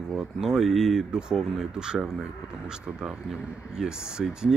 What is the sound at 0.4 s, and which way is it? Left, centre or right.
Speech, centre.